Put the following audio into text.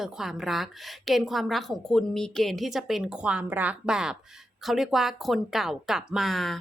ความรัก เกณฑ์ความรักของคุณมีเกณฑ์ที่จะเป็นความรักแบบเขาเรียกว่าคนเก่ากลับมา